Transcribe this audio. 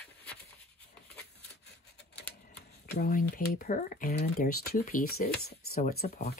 Drawing paper, and there's two pieces, so it's a pocket.